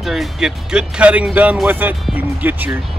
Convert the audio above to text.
There you get good cutting done with it. You can get your